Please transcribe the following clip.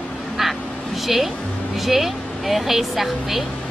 อ่ะ J'ai réservé.